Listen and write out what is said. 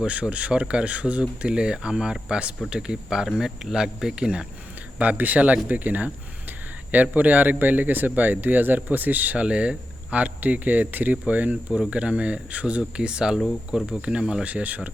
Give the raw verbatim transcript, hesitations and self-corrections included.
বছর সরকার সুযোগ দিলে আমার পাসপোর্টে কি পারমিট লাগবে কিনা বা ভিসা লাগবে কিনা? এরপরে আরেক ভাই লিখেছে, ভাই, দুই হাজার পঁচিশ সালে আরটিকে থ্রি পয়েন্ট প্রোগ্রামে সুযোগ কি চালু করব কিনা মালয়েশিয়া সরকার?